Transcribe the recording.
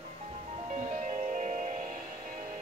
(no speech)